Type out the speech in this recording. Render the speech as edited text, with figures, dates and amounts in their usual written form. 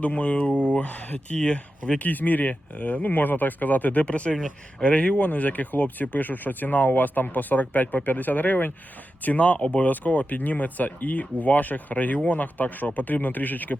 Думаю, ті в якійсь мірі, ну, можна так сказати, депресивні регіони, з яких хлопці пишуть, що ціна у вас там по 45, по 50 гривень, ціна обов'язково підніметься і у ваших регіонах, так що потрібно трішечки.